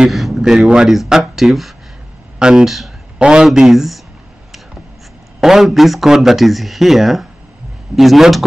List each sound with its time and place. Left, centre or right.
0.0 s a man's voice: centre
3.2 s speech: centre
5.4 s speech: centre